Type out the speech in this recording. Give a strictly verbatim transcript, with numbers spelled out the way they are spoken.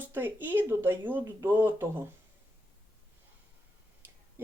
І додають до того.